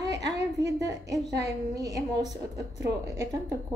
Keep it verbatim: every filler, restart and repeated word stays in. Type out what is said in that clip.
Ai, ai vida e já mi emos otro e tanto.